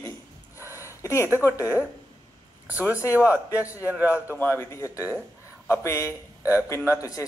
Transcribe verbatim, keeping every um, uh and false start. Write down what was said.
ඉතින් එතකොට සුවසේවා අධ්‍යක්ෂ ජෙනරාල්තුමා විදිහට අපේ පින්වත් විශේෂ.